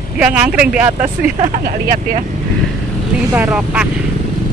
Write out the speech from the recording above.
Dia ngangkring di atas ya, nggak lihat ya. Ini Barokah.